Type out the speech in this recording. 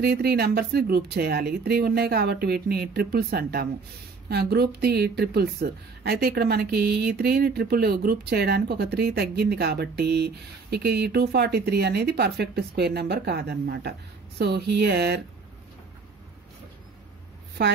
3 3 నెంబర్స్ని group చేయాలి. 3 ఉన్నాయి కాబట్టి వీటిని ట్రిపుల్స్ అంటాము. Group the triples. అయితే ఇక్కడ మనకి ఈ 3ని ట్రిపుల్ గ్రూప్ చేయడానికి ఒక 3 తగ్గింది కాబట్టి ఇక ఈ 243 అనేది perfect square number కాదనమాట. So here 5.